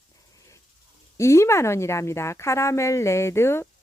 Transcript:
2만원이랍니다. 카라멜 레드.